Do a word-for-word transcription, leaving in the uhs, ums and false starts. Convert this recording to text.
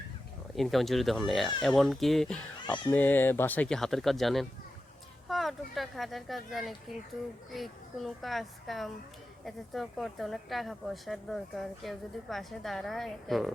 Income জড়িত হন নাই। এমনকি আপনি বাসায় কি হাতের কাজ জানেন? হ্যাঁ, টুকটাক হাতের কাজ জানি, কিন্তু কি কোনো কাজ কাম এতে তো করতে অনেক টাকা পয়সার দরকার। কেউ যদি পাশে দাঁড়ায়, কেউ।